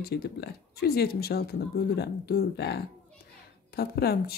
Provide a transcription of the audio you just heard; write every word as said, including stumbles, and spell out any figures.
Gediblər. iki yüz yetmiş altını bölürəm dördə. Tapıram ki,